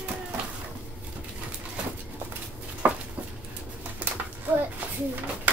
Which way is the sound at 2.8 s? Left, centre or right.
Right.